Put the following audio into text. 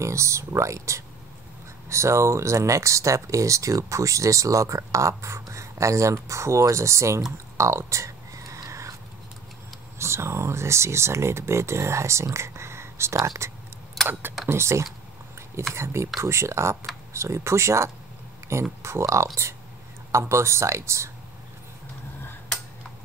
Means right. So the next step is to push this locker up and then pull the thing out. So this is a little bit, I think, stuck. You see, it can be pushed up. So you push up and pull out on both sides.